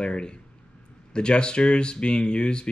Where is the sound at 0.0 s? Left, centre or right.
Left.